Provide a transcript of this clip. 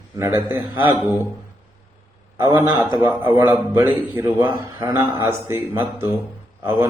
ನಡತೆ ಹಾಗೂ ಅವನ ಅಥವಾ ಅವಳ ಬಳಿ ಇರುವ ಹಣ, ಆಸ್ತಿ ಮತ್ತು ಅವನು.